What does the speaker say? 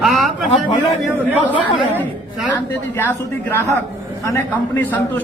હા, ભલે. શાંતિથી, જ્યાં સુધી ગ્રાહક અને કંપની સંતુષ્ટ.